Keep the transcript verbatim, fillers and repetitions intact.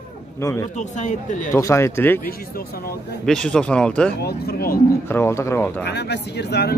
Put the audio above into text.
Nomer to'qson yettilik. to'qson yettilik besh yuz to'qson olti besh yuz to'qson olti olti qirq olti. qirq olti qirq olti. Qanaqa sigir zarur?